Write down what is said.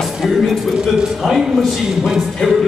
Experiment with the time machine went terribly.